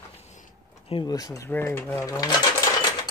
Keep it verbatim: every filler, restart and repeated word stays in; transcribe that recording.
He listens very well, don't he?